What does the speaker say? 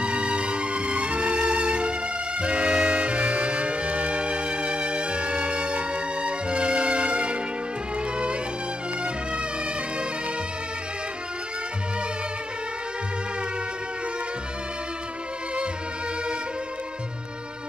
(no speech)